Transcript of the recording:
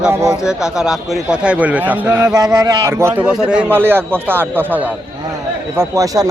বলছে কাকা রাগ করে কথাই বলবে চাষে না। বাজারে। আর গত বছর এই মালই এক বস্তা 8-10 হাজার, এবার পয়সা।